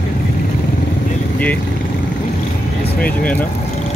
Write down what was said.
ये इसमें जो है ना।